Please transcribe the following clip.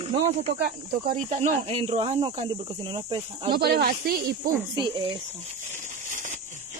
No, se toca ahorita. No, en rojas no, Candy, porque si no, no pesa. No, pero así y pum. Sí, eso.